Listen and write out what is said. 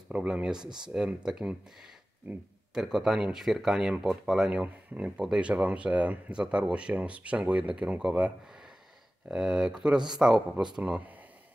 Problem jest z takim terkotaniem, ćwierkaniem po odpaleniu. Podejrzewam, że zatarło się sprzęgło jednokierunkowe, które zostało po prostu no,